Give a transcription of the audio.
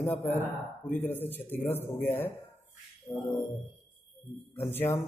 पैर पूरी तरह से क्षतिग्रस्त हो गया है और घनश्याम।